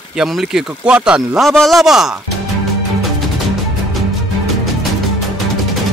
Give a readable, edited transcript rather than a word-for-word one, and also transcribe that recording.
Yang memiliki kekuatan laba-laba.